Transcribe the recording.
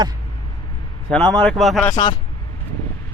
Selamünaleyküm arkadaşlar.